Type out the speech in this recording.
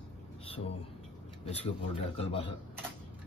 So let's go for the kalabasa.